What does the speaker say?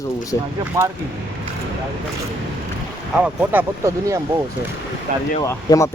જોવું છે. પાર્કિંગ. આવા ખોટા ભક્તો દુનિયામાં બહુ છે. તાર જેવા. એમાં.